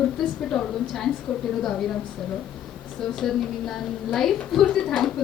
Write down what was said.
ಗುರುತಿಸ್ಬಿಟ್ಟು ಅವ್ರಿಗೊಂದು ಚಾನ್ಸ್ ಕೊಟ್ಟಿರೋದು ಅವಿರಾಮ್ sir. So sir, ನಿಮಗೆ ನಾನು ಲೈಫ್ ಪೂರ್ತಿ ಥ್ಯಾಂಕ್ಫುಲ್.